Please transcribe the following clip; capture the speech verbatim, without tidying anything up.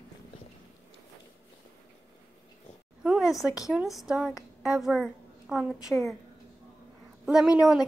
Who is the cutest dog ever on the chair? Let me know in the